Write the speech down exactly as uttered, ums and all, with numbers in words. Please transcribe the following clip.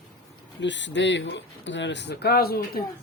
Плюс де його зараз заказувати.